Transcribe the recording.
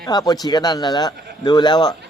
ปวดฉี่ก็นั่นน่ะแล้วดูแล้วว่า